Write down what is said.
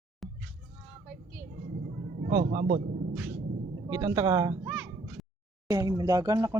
Mga 5K. Oh, abot. Kita ta ka. Ay, mandagan na ko.